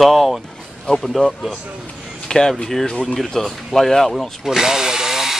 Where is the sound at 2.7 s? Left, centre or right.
Centre.